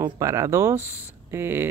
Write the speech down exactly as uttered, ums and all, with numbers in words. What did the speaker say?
Para dos. Eh,